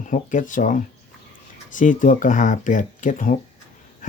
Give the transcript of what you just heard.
672 สี่ตัวก็ 5876